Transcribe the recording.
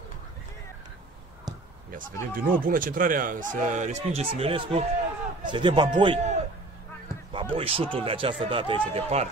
Ia să vedem din nou bună centrarea, se respinge Simionescu. Să vedem Baboi. Baboi, șutul de această dată este departe.